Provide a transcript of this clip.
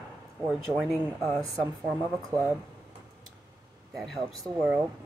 Or joining some form of a club that helps the world.